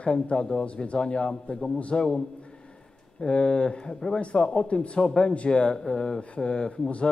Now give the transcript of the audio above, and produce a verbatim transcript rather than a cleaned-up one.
Zachęta do zwiedzania tego muzeum. Proszę Państwa, o tym, co będzie w, w muzeum.